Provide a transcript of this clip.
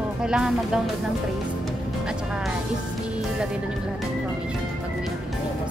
Kailangan mag-download ng Traze at saka ilagay doon yung lahat ng information pag uwi ng Pilipinas.